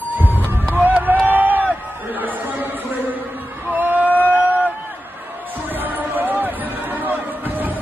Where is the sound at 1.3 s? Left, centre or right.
Right.